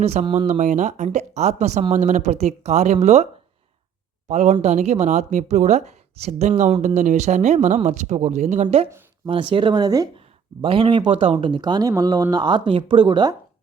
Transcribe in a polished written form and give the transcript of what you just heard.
సంబంధమైన అంటే ఆత్మ సంబంధమైన ప్రతి కార్యంలో పాల్గొనటానికి మన ఆత్మ ఎప్పుడు కూడా సిద్ధంగా ఉంటుందనే విషయాన్ని మనం మర్చిపోకూడదు. ఎందుకంటే మన శరీరం అనేది బలహీనమైపోతూ ఉంటుంది, కానీ మనలో ఉన్న ఆత్మ ఎప్పుడు కూడా.